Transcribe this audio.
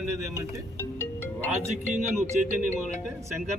అనేది ఏమంటే రాజకీయంగా నువ్వు చైతన్యం అవ్వాలంటే శంకర్.